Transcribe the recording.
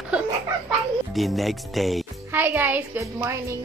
The next day. Hi guys! Good morning!